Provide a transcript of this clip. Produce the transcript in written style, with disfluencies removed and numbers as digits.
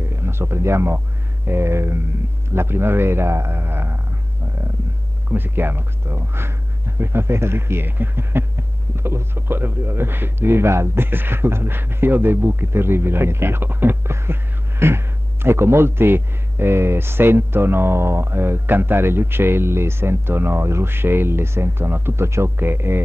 Non so, prendiamo la primavera, come si chiama questo? La primavera di chi è? Non lo so quale primavera. Di Vivaldi, scusa. Io ho dei buchi terribili ogni tanto. Ecco, molti sentono cantare gli uccelli, sentono i ruscelli, sentono tutto ciò che è.